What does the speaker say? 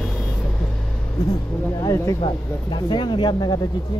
Ai, thik ba. Daksa yang riam naga to chichi.